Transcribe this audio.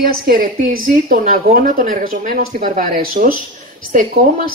Χαιρετίζει τον αγώνα των εργαζομένων στη Βαρβαρέσος. Στεκόμαστε.